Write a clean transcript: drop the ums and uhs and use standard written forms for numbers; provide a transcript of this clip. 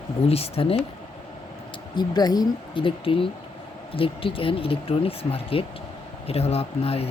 গুলিস্তানের Ibrahim electric and electronics market. এটা হলো আপনার।